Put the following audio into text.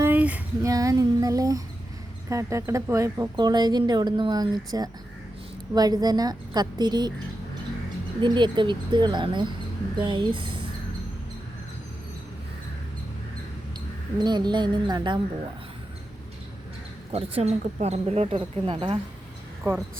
ഞാൻ ഇന്നലെ കാട്ടാക്കട പോയപ്പോൾ കോളേജിന്റെ അവിടെ നിന്ന് വാങ്ങിച്ച വഴുതന, കത്തിരി ഇതിന്റെയൊക്കെ വിത്തുകളാണ് ഗൈസ്. ഇതിനെല്ലാം ഇനി നടാൻ പോവാം. കുറച്ച് നമുക്ക് പറമ്പിലോട്ടിറക്കി നടാം, കുറച്ച്.